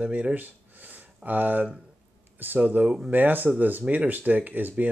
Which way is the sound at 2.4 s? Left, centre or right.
Right.